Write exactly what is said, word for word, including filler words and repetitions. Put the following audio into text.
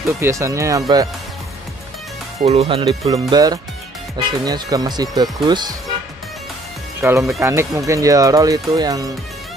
Itu biasanya sampai puluhan ribu lembar, hasilnya juga masih bagus. Kalau mekanik mungkin ya roll itu yang.